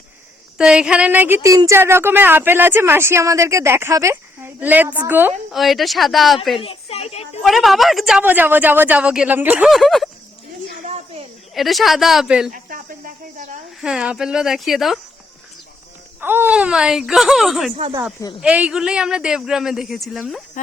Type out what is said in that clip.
তো এখানে নাকি 3-4 রকমের আপেল আছে, মাসি আমাদেরকে দেখাবে। Let's go. ও এটা সাদা আপেল। ওরে বাবা, যাবো যাবো যাবো যাবো, গেলাম গেলাম। এটা সাদা আপেল। হ্যাঁ, আপেলও দেখিয়ে দাও। ও মাই গড, সাদা আপেল। এইগুলোই আমরা দেবগ্রামে দেখেছিলাম না?